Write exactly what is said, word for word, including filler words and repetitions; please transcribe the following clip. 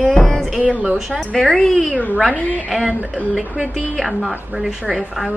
Is a lotion. It's very runny and liquidy. I'm not really sure if I